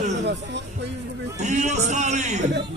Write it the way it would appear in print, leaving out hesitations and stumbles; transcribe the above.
I ostali.